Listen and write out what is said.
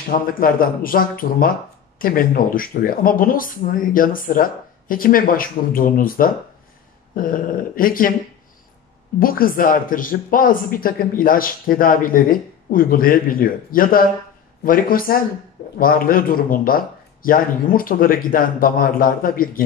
Alışkanlıklardan uzak durma temelini oluşturuyor. Ama bunun yanı sıra hekime başvurduğunuzda hekim bu hızı artırıcı bazı bir takım ilaç tedavileri uygulayabiliyor. Ya da varikosel varlığı durumunda, yani yumurtalara giden damarlarda bir